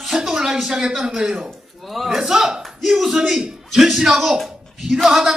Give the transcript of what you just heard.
활동을 하기 시작했다는 거예요. 그래서 이 웃음이 절실하고 필요하다는.